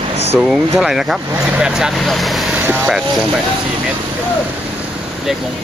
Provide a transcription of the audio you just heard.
สูงเท่าไหร่นะครับ สูง18 ชั้นครับ 18 ชั้น 84 เมตรเป็น เลขมง